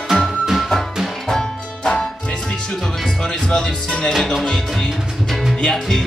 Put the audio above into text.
Десь під Чутовим згори звалився невідомий дід, який